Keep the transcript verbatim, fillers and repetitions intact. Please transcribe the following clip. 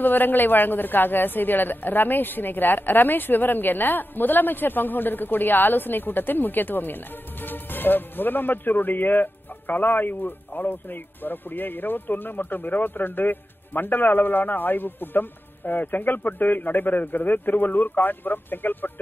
விவரங்களை வழங்குவதற்காக செய்தியாளர் ரமேஷ் இணைகிறார். ரமேஷ், விவரம் என்ன? முதலமைச்சர் பங்கு கொண்டிருக்கக்கூடிய ஆலோசனை கூட்டத்தின் முக்கியத்துவம் என்ன? முதலமைச்சருடைய கள ஆய்வு ஆலோசனை வரக்கூடிய இருபத்தி ஒன்னு மற்றும் இருபத்தி ரெண்டு மண்டல அளவிலான ஆய்வுக் கூட்டம் செங்கல்பட்டில் நடைபெற இருக்கிறது. திருவள்ளூர், காஞ்சிபுரம், செங்கல்பட்டு.